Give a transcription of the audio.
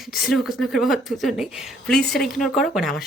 লোকের বাবা দুজনেই প্লিজ সেটা ইগনোর করো, মানে আমার।